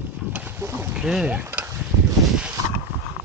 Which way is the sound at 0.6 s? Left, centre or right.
Right.